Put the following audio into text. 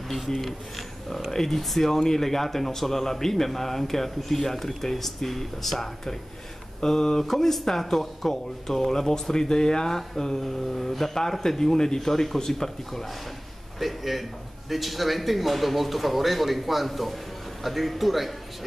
Di edizioni legate non solo alla Bibbia ma anche a tutti gli altri testi sacri. Come è stato accolto la vostra idea da parte di un editore così particolare? Beh, decisamente in modo molto favorevole, in quanto addirittura